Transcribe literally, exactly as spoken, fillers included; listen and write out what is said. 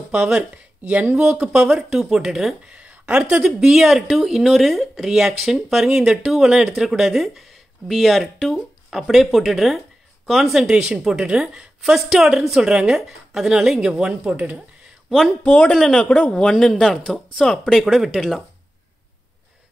Power என்ஓக்கு power two போட்டுடுறேன். அடுத்தது PR two இன்னொரு ரியாக்ஷன் பாருங்கள். இந்த டூவெல்லாம் எடுத்துடக்கூடாது. பிஆர் டூ அப்படியே போட்டுடுறேன். கான்சன்ட்ரேஷன் போட்டுடுறேன். ஃபஸ்ட் ஆர்டர்னு சொல்கிறாங்க, அதனால் இங்கே ஒன் போட்டுடுறேன். ஒன் போடலைன்னா கூட ஒன்றுன்னு தான் அர்த்தம். ஸோ அப்படியே கூட விட்டுடலாம்.